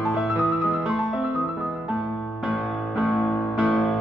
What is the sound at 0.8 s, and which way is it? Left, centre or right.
Music, centre.